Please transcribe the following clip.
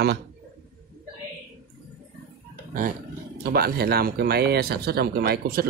Mà. Đấy. Các bạn có thể làm một cái máy sản xuất ra một cái máy công suất.